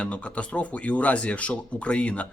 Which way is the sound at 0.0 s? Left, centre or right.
Left.